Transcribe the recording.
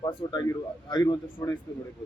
Pass out ಆಗಿರುವಂಥ students ನೋಡಿರ್ಬೋದು.